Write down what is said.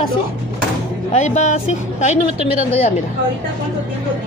Así. Ahí va así. Ahí no me estoy mirando ya, mira.